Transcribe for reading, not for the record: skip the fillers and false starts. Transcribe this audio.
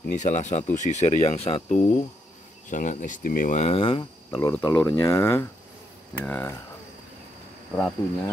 Ini salah satu sisir yang satu sangat istimewa, telur-telurnya. Nah, ratunya.